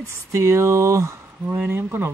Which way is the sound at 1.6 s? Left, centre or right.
Right.